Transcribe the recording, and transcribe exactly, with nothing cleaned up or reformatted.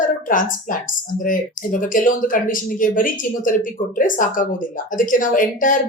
Transplants ಅಂದ್ರೆ ಇವಾಗ ಕೆಲವೊಂದು ಕಂಡೀಷನ್ಗೆ ಬರೀ ಕೀಮೋಥೆರಪಿ ಕೊಟ್ರೆ ಸಾಕಾಗೋದಿಲ್ಲ. ಅದಕ್ಕೆ ನಾವು ಎಂಟೈರ್.